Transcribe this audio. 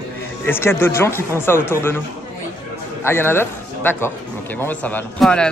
Est-ce qu'il y a d'autres gens qui font ça autour de nous? Oui. Ah, il y en a d'autres? D'accord. Ok, bon, bah, ça va alors. Oh là.